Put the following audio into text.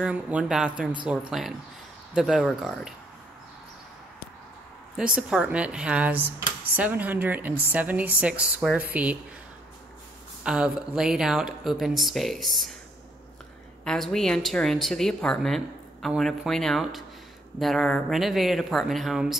One bathroom floor plan, the Beauregard. This apartment has 776 square feet of laid out open space. As we enter into the apartment, I want to point out that our renovated apartment homes